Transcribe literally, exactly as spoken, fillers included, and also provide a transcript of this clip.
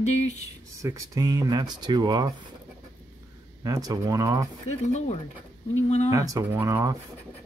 Douche. sixteen, that's two off. That's a one off. Good Lord. We need one off. That's a one off.